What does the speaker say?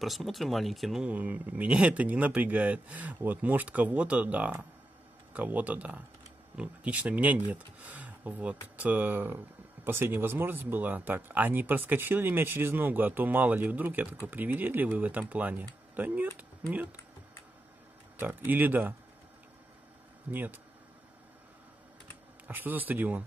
Просмотры маленькие, ну, меня это не напрягает. Вот, может, кого-то да, кого-то да. Ну, лично меня нет. Вот, последняя возможность была. Так, а не проскочил ли меня через ногу, а то мало ли вдруг я такой привередливый в этом плане. Да нет, нет. Так, или да. Нет. А что за стадион?